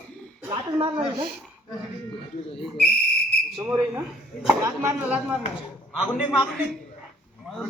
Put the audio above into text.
लातच मारणार आहे का? समोर येईल ना. लात मारणार, लात मारणार. मागून निघ, मागून निघ.